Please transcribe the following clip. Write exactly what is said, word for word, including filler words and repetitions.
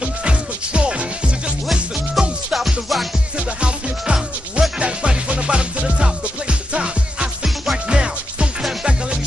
Takes control. So just listen, don't stop the rock to the house hip hop. Work that body from the bottom to the top. The place, the time. I see right now. So stand back and let me.